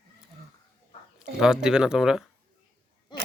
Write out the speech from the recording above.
দাওয়াত দিবে না তোমরা?